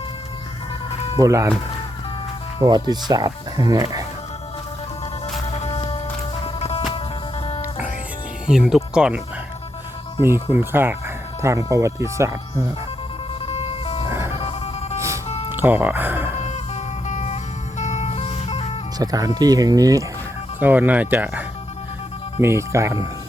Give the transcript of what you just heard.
โบราณ ประวัติศาสตร์นะ หินทุกก้อน มีคุณค่าทางประวัติศาสตร์นะ ก็ สถานที่แห่งนี้ ก็น่าจะ มีการ